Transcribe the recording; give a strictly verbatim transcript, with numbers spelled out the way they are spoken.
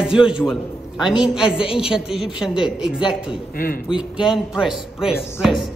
As usual. I mean, as the ancient Egyptian did, exactly. We can press, press, Yes. press.